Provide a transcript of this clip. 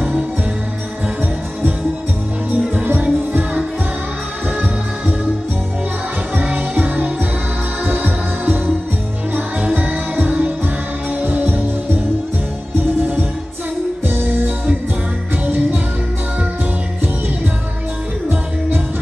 อยู่บนฟากฟ้า ลอยไปลอยมา ลอยมาลอยไป ฉันเกิดขึ้นจากไอ้น้ำน้อยที่ลอยขึ้นบนนภา